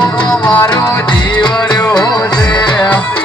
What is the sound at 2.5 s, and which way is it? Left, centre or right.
Music, left.